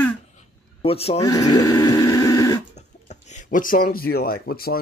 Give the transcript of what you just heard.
What songs do you like? What song?